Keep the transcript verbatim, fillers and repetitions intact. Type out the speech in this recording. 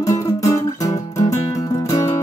(no speech)